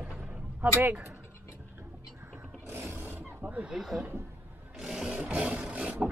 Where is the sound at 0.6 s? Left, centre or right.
Right.